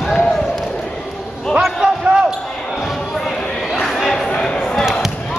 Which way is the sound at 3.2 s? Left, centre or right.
Centre.